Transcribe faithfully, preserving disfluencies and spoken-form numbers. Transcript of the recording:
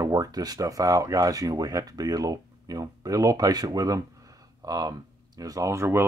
Work this stuff out, guys. You know, we have to be a little, you know, be a little patient with them. Um, as long as they're willing.